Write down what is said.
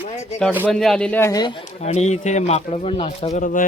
तटबंदी आलेली आहे आणि इथे माकडं पण नाश्ता करत आहे.